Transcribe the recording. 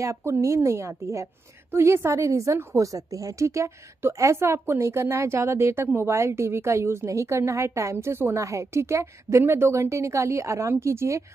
आपको नींद नहीं आती है, तो ये सारे रीज़न हो सकते हैं, ठीक है। तो ऐसा आपको नहीं करना है, ज़्यादा देर तक मोबाइल टीवी का यूज़ नहीं करना है, टाइम से सोना है, ठीक है। दिन में 2 घंटे निकालिए, आराम कीजिए।